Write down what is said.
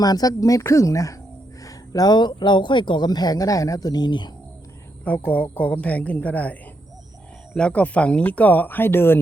มาณสักเมตรครึ่งนะ แล้วเราค่อยก่อกำแพงก็ได้นะตัวนี้นี่ เราก่อกำแพงขึ้นก็ได้ แล้วก็ฝั่งนี้ก็ให้เดิน